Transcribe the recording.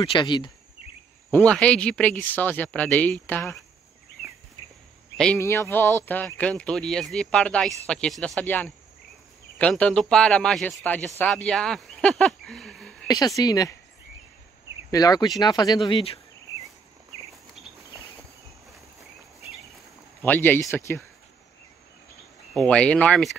Curte a vida. Uma rede preguiçosa pra deitar. Em minha volta, cantorias de pardais. Só que esse da sabiá, né? Cantando para a majestade sabiá. Deixa assim, né? Melhor continuar fazendo vídeo. Olha isso aqui. Oh, é enorme esse.